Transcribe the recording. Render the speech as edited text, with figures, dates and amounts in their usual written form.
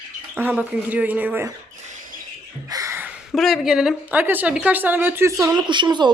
Aha bakın giriyor yine yuvaya. Buraya bir gelelim. Arkadaşlar birkaç tane böyle tüy sorunlu kuşumuz oldu.